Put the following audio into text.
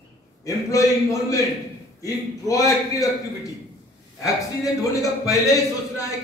Employee involvement in proactive activity, accident होने का पहले ही सोचना है।